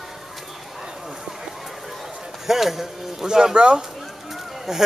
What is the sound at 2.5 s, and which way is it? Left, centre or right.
Speech, centre.